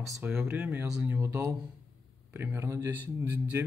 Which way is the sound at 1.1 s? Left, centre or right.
Right.